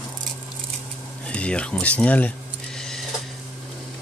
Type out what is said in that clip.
Верх мы сняли.